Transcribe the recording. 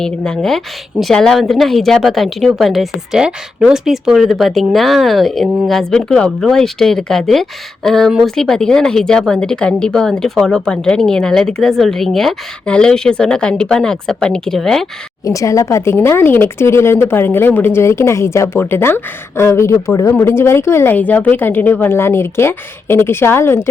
பண்ணியிருந்தாங்க. இன்ஷால்லா வந்துட்டு நான் ஹிஜாபை கண்டினியூ பண்ணுறேன் sister. Nose piece போடுறது பார்த்தீங்கன்னா எங்கள் ஹஸ்பண்ட்க்கு அவ்வளோவா இஷ்டம் இருக்காது. மோஸ்ட்லி பார்த்தீங்கன்னா நான் ஹிஜாப் வந்துட்டு கண்டிப்பாக வந்துட்டு ஃபாலோ பண்ணுறேன். நீங்கள் நல்லதுக்கு தான் சொல்கிறீங்க, நல்ல விஷயம் சொன்னால் கண்டிப்பாக நான் அக்செப்ட் பண்ணிக்கிடுவேன். இன்ஷால்லா பார்த்தீங்கன்னா நீங்கள் நெக்ஸ்ட் வீடியோலேருந்து பாருங்களேன். முடிஞ்ச வரைக்கும் நான் ஹிஜாப் போட்டு தான் வீடியோ போடுவேன். முடிஞ்ச வரைக்கும் இல்லை, ஹிஜாபே கண்டினியூ பண்ணலான்னு இருக்கேன். எனக்கு ஷால் வந்துட்டு.